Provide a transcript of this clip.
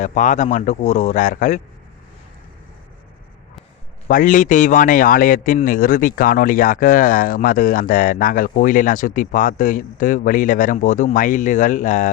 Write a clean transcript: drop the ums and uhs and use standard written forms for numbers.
பாதம் என்று கூறுகிறார்கள். வள்ளி தெய்வானை ஆலயத்தின் இறுதி காணொளியாக எமது அந்த நாங்கள் கோயிலெல்லாம் சுற்றி பார்த்துட்டு வெளியில் வரும்போது மயில்கள்.